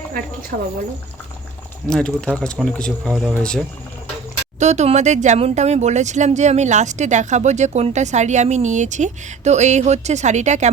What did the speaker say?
আর কি খাবা বলো? না, এটুকু থাক, আজকে অনেক কিছু খাওয়া দাওয়া হয়েছে। তো তোমাদের যেমনটা আমি বলেছিলাম যে আমি লাস্টে দেখাবো যে কোনটা শাড়ি আমি নিয়েছি, তো এই হচ্ছে শাড়িটা।